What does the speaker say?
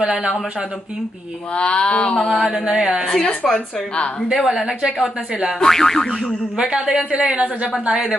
Wala na ako masyadong pimpi. Wow. Puro mga ano na yan. Sino sponsor mo? Ah. Hindi, wala. Nag-check out na sila. Barkada yan sila eh. Nasa Japan tayo, di